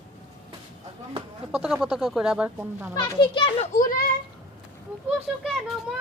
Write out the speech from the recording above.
পতাকা পতাকা করে আবার কোন ঝামেলা? পাখি কেন উড়ে, পশু কেন?